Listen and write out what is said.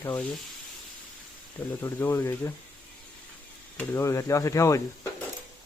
ठेवायचे, त्याला थोडं जवळ घ्यायचं, थोडं जवळ घातले असं ठेवायचं.